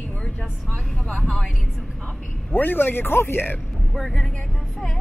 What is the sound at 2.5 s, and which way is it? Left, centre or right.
Speech, left.